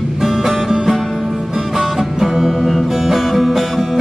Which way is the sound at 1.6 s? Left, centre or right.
Centre.